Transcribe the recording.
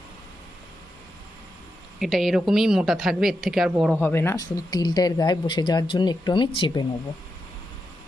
এটা এরকমই মোটা থাকবে, এর থেকে আর বড় হবে না। শুধু তিলটা এর গায়ে বসে যাওয়ার জন্য একটু আমি চেপে নেব।